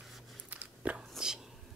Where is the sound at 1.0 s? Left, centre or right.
Centre.